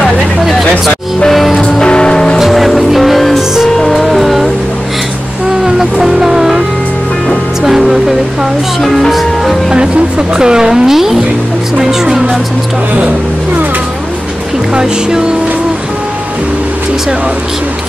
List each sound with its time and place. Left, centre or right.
0.0 s hubbub: centre
1.3 s music: centre
1.6 s music: centre
2.3 s music: centre
4.0 s music: centre
5.8 s vehicle: centre
7.6 s speech: centre
9.7 s speech: right
14.7 s speech: centre